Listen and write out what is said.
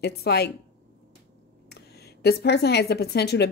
It's like this person has the potential to